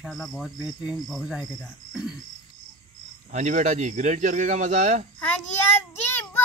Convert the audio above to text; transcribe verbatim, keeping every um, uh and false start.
माशाअल्लाह बहुत बेहतरीन, बहुत जायकेदार। हाँ जी बेटा जी, ग्रिल्ड चरगे का मज़ा आया? हाँ जी, आप जी।